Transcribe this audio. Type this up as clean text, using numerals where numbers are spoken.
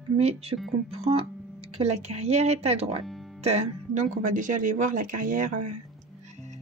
Mais je comprends que la carrière est à droite. Donc on va déjà aller voir la carrière.